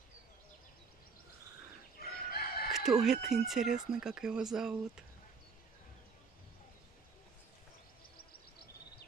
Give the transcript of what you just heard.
Кто это, интересно, как его зовут?